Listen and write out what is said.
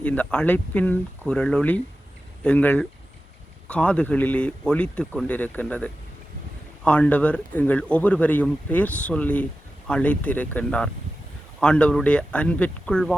இந்த அழைப்பின் குரலொலி எங்கள் காதுகளிலே ஒலித்து கொண்டிருக்கின்றது. ஆண்டவர் எங்கள் ஒவ்வொருவரையும் பெயர் சொல்லி அழைத்திருக்கின்றார். ஆண்டவருடைய அன்பிற்குள்.